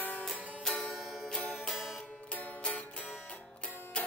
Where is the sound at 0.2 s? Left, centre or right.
Centre.